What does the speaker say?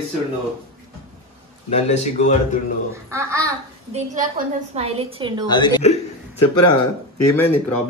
ఇస్తుండు, నన్ను సిగ్గుపడుతుండు. దీంట్లో కొంచెం స్మైల్ ఇచ్చిండు. అది చెప్పురా, ఏమైంది ప్రాబ్లం?